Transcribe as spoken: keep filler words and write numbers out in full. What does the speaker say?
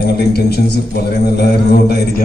ഞങ്ങളുടെ ഇന്റൻഷൻസ് വളരെ നല്ലതായിരുന്നുകൊണ്ടായിരിക്കാം.